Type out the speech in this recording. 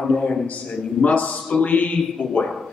There and he said, "You must believe, boy.